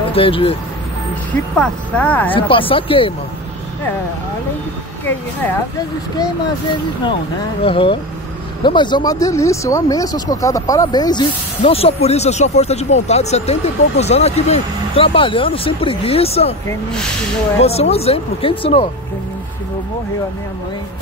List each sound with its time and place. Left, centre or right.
0.1 s speech: centre
1.3 s speech: centre
2.3 s speech: centre
7.6 s speech: centre
17.6 s speech: left